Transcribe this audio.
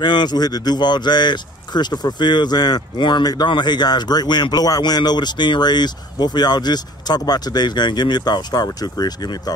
Films, we hit the Duval Jags, Christopher Fields and Warren McDonald. Hey guys, great win, blowout win over the Stingrays. Both of y'all just talk about today's game. Give me your thoughts. Start with you, Chris. Give me your thoughts.